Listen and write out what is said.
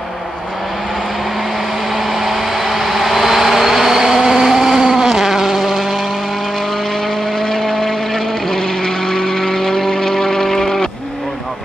Toinen auto.